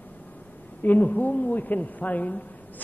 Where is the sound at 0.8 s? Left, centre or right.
Left.